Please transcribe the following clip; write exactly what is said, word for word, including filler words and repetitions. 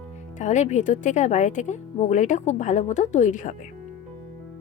তাহলে ভেতর থেকে আর বাইরে থেকে মোগলাইটা খুব ভালো মতো তৈরি হবে।